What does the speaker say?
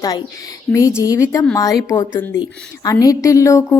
మీ జీవితం మారిపోతుంది. అన్నిటిలో.